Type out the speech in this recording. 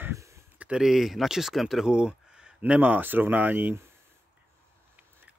který na českém trhu nemá srovnání.